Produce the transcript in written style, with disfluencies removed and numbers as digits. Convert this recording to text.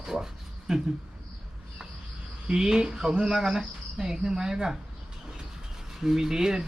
ปีเขาหื้อมากั๋นนะ นี่หื้อมาก็ มีดี